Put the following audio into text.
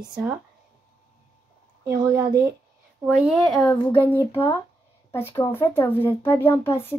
Ça. Et regardez, vous voyez, vous gagnez pas parce qu'en fait, vous n'êtes pas bien passé.